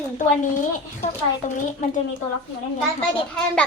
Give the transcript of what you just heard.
ตัวนี้เข้าไปตรงนี้มันจะมีตัวล็อกอยู่นั่นไง การประดิษฐ์ให้ลำดับ